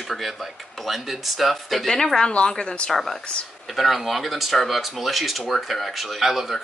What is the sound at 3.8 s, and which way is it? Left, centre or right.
Speech, centre.